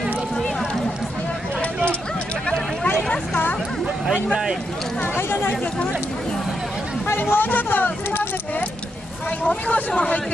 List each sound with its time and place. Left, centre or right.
4.3 s speech: centre
5.1 s speech: left
7.3 s speech: left
9.7 s speech: left